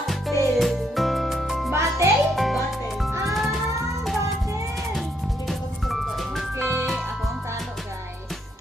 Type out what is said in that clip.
Battle. Battle? Battle. Ah, battle. Okay, ako ang talo, guys.